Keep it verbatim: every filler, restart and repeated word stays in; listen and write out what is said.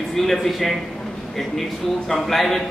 Fuel efficient, it needs to comply with.